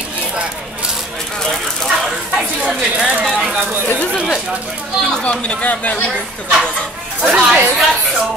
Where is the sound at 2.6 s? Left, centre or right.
Centre.